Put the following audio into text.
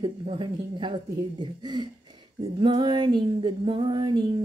Good morning, how do you do? Good morning, good morning.